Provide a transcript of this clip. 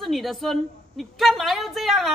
是你的孙，你干嘛要这样啊？